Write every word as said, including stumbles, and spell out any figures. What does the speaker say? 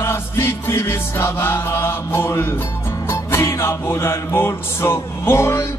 Pärast tihti viskab ära mul, viinapudel mulksub mul.